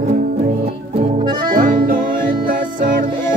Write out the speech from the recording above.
Cuando estás ardiendo.